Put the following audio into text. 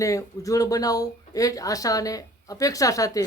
ઉજ્જવળ બનાવો, એ જ આશા અને અપેક્ષા સાથે.